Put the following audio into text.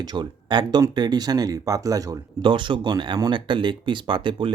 ঝোল, একদম ট্রেডিশনালি পাতলা ঝোল। দর্শকগণ, এমন একটা লেগ পিস পাতে পড়লে।